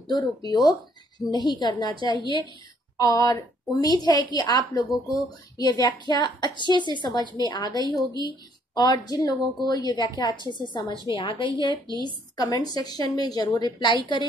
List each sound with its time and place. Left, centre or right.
0.1 s a woman's voice: centre